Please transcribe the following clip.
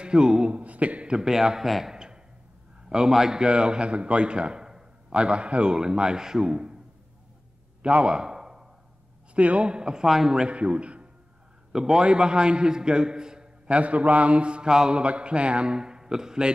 Too stick to bare fact. Oh, my girl has a goitre. I've a hole in my shoe. Dour. Still a fine refuge. The boy behind his goats has the round skull of a clan that fled.